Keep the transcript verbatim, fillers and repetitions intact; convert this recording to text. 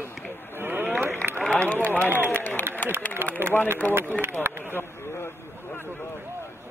Fajnie, fajnie. Traktowane koło słupka.